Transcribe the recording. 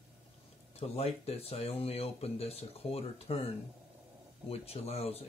To light this, I only opened this a quarter turn, which allows